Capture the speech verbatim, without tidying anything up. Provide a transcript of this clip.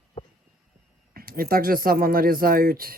І так же само нарізають.